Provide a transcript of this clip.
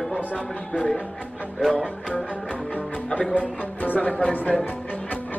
Abychom se vám líbili, jo? Abychom zanechali zde.